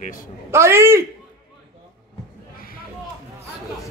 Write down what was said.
Dai!